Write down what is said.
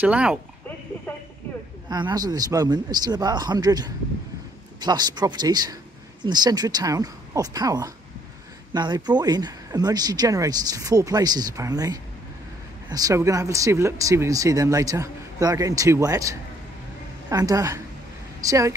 Still out. And as of this moment, there's still about 100 plus properties in the centre of town off power. Now they brought in emergency generators to 4 places apparently. So we're going to have a look to see if we can see them later without getting too wet, and see how it